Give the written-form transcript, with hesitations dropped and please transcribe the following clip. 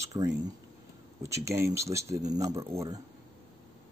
Screen with your games listed in number order.